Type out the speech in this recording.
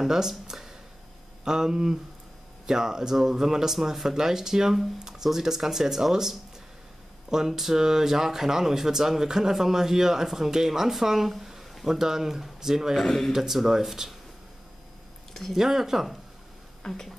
Anders. Ja, also wenn man das mal vergleicht hier, so sieht das Ganze jetzt aus. Und ja, keine Ahnung, ich würde sagen, wir können einfach mal hier einfach ein Game anfangen und dann sehen wir ja alle, wie das so läuft. Ja, klar. Okay.